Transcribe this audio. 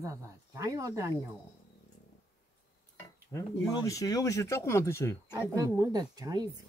장이 어디 갔냐고. 여기서 조금만 드세요. 아, 그 뭔데 장이.